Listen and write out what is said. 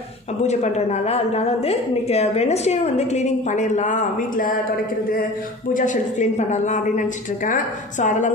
பூஜை பண்ணுறதுனால. அதனால வந்து இன்றைக்கி வெனஸ்டே வந்து க்ளீனிங் பண்ணிடலாம், வீட்டில் துடைக்கிறது, பூஜா ஷெல்ஃப் க்ளீன் பண்ணலாம் அப்படின்னு நினச்சிட்டு இருக்கேன். ஸோ அதெல்லாம்.